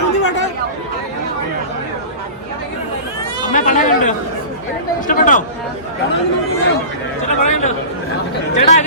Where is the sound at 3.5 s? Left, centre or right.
Left.